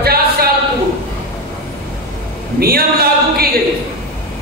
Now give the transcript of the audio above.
50 साल पूर्व नियम लागू की गई।